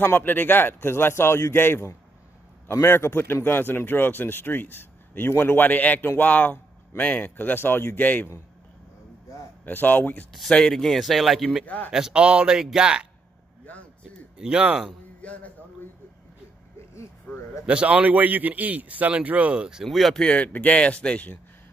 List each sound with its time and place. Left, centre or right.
0.0 s a man's voice: left
9.7 s a man's voice: left
10.5 s speech: centre
11.6 s a man's voice: left
11.9 s a man's voice: centre
13.7 s a sound: centre
14.4 s a man's voice: centre
15.2 s speech: centre
16.9 s vehicle: left
17.6 s a man's voice: centre
19.8 s speech: centre
20.2 s speech: centre